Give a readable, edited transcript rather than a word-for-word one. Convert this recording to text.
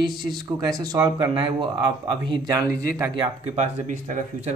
इस चीज़ को कैसे सॉल्व करना है वो आप अभी जान लीजिए, ताकि आपके पास जब इस तरह का फ्यूचर।